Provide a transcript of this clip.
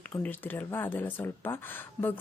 ಇಟ್ಕೊಂಡಿರ್ತೀರಲ್ವ, ಅದೆಲ್ಲ ಸ್ವಲ್ಪ.